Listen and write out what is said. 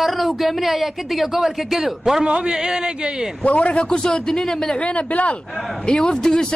Ballaaran oo hogaaminaya ayaa ka degay gobolka Gedo. War ma hub iyo ciidanay geeyeen? War wararka ku soo dinina madaxweyne Bilaal iyo wafdigiisa.